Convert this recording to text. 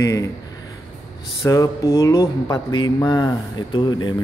10.45 itu.